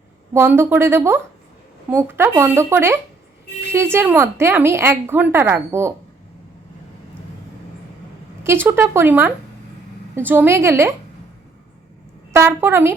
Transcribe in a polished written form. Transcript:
বন্ধ করে দেব। মুখটা বন্ধ করে ফ্রিজের মধ্যে আমি 1 ঘন্টা রাখবো। কিছুটা পরিমাণ জমে গেলে তারপর আমি